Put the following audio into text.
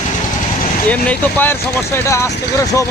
এমনি তো পায়ের সমস্যা, এটা আস্তে করে।